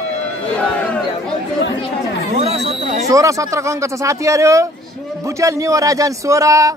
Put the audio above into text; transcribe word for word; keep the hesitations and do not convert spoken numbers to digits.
सोह्र सत्रको अङ्क छ साथीहरू। बुटवल न्यू होराइजन सोह्र।